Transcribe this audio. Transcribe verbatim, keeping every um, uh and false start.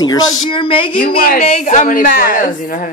You're Look, you're making me You watch so make a many mess. Pornos, you know how to.